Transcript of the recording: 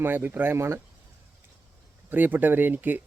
അഭിപ്രായമാണ്. പ്രിയപ്പെട്ടവരെ, എനിക്ക്